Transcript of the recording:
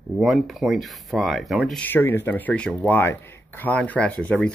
1.5. Now I'm going to just show you in this demonstration why contrast is everything.